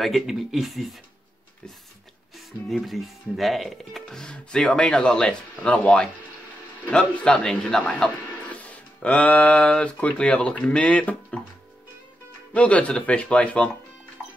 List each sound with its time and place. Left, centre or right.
0.0 s speech: centre
2.7 s speech: centre
12.5 s speech: centre